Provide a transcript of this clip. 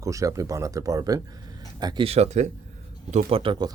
খুশি আপনি বানাতে পারবেন। একই সাথে দোপাট্টার কথা।